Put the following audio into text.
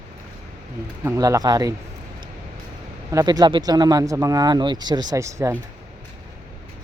Ang lalakarin. Malapit-lapit lang naman sa mga ano, exercise dyan.